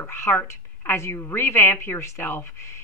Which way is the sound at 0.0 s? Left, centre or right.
Left.